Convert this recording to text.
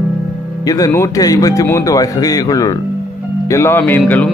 இந்த 153 வகைகளுள் எல்லா மீன்களும்.